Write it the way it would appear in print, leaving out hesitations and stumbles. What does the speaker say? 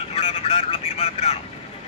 ഇവിടെ നിന്ന് വിടാനുള്ള തീരുമാനത്തിലാണോ?